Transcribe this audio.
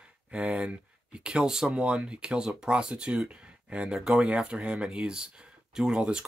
And he kills someone, he kills a prostitute, and they're going after him, and he's doing all this